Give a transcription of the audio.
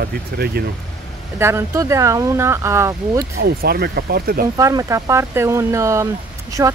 Tradit reghinul. Dar întotdeauna a avut un farmec aparte, da. Un farmec aparte, și o